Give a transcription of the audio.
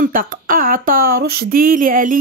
أعطى رشدي لعلي.